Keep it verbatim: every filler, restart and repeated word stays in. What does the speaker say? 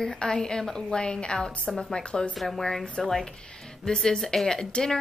I am laying out some of my clothes that I'm wearing. So like, this is a dinner.